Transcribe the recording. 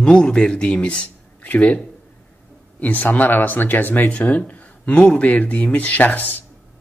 Nur verdiyimiz, fikir ver, insanlar arasında gəzmək üçün nur verdiyimiz şəxs.